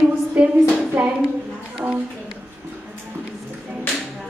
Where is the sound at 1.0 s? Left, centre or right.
Right.